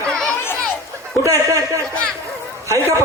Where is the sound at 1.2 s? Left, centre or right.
Right.